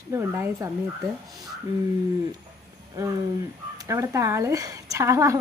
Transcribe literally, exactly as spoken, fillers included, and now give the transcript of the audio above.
ഉണ്ടായ സമയത്ത് അവിടുത്തെ ആൾ ചാവാൻ.